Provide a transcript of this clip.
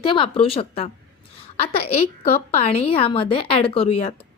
इथे वापरू शकता. आता 1 कप पाणी ह्यामध्ये ॲड करूयात.